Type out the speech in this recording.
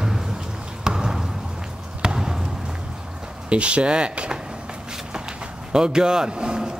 Hey, Shaq. Oh, God.